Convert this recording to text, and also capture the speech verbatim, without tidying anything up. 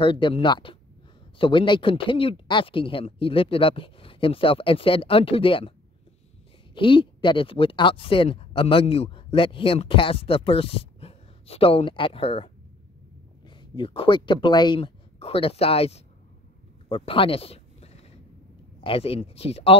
Heard them not. So when they continued asking him, he lifted up himself and said unto them, He that is without sin among you, let him cast the first stone at her. You're quick to blame, criticize, or punish, as in she's